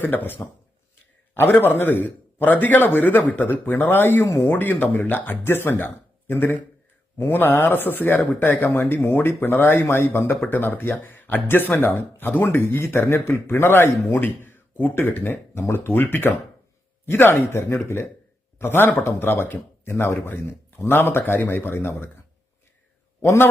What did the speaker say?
പ്രശ്നം. അവർ പറഞ്ഞത് പ്രതികളെ വെറുതെ വിട്ടത് പിണറായിയും മോഡിയും തമ്മിലുള്ള അഡ്ജസ്റ്റ്മെന്റ് ആണ്. എന്തിന്? 3 RSSകാരെ വിട്ടയക്കാൻ വേണ്ടി മോഡി പിണറായിയുമായി ബന്ധപ്പെട്ട് നടത്തിയ അഡ്ജസ്റ്റ്മെന്റ് ആണ്. അതുകൊണ്ട് ഈ തെരഞ്ഞെടുപ്പിൽ പിണറായി മോഡി കൂട്ടുകെട്ടിനെ നമ്മൾ തോൽപ്പിക്കണം. ഇതാണ് ഈ തെരഞ്ഞെടുപ്പിലെ പ്രധാനപ്പെട്ട മുദ്രാവാക്യം എന്നാ അവർ പറയുന്നത്. ഒന്നാമത്തെ കാര്യമായി പറയുന്ന അവർക്ക്. ഒന്നാമത്തെ.